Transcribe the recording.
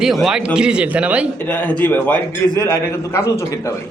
White grizzle, তাই না ভাই? এটা জি ভাই, হোয়াইট গ্রিজেল, আর এটা কিন্তু কাজল চোখেরটা ভাই।